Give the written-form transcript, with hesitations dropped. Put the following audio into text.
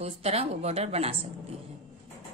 उस तरह वो बॉर्डर बना सकती हैं।